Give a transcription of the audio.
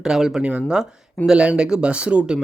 Travel பண்ணி வந்தால் இந்த லேண்டுக்கு பஸ் ரூட்டு.